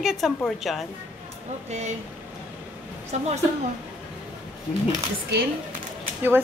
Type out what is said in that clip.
Get some for John. Okay. Some more, some more. The skin? You want